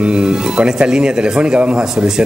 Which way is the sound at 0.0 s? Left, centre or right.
Centre.